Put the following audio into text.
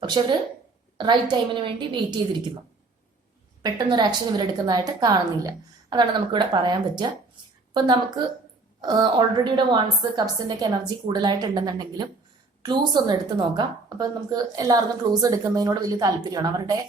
പക്ഷെ അവർ റൈറ്റ് ടൈമിന് വേണ്ടി വെയിറ്റ് ചെയ്തിരിക്കുന്നു. പെട്ടെന്നൊരു ആക്ഷൻ ഇവരെടുക്കുന്നതായിട്ട് കാണുന്നില്ല. അതാണ് നമുക്കിവിടെ പറയാൻ പറ്റുക. അപ്പം നമുക്ക് ഓൾറെഡി ഇവിടെ വാൺസ് കപ്സിന്റെ ഒക്കെ എനർജി കൂടുതലായിട്ടുണ്ടെന്നുണ്ടെങ്കിലും ക്ലൂസ് ഒന്ന് എടുത്ത് നോക്കാം. അപ്പം നമുക്ക് എല്ലാവർക്കും ക്ലൂസ് എടുക്കുന്നതിനോട് വലിയ താല്പര്യമാണ്. അവരുടെ